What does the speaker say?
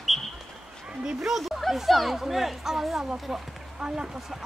Det är bra då. Det sa jag alla var på, alla på.